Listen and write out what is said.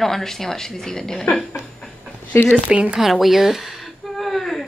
Don't understand what she was even doing. She's just being kind of weird.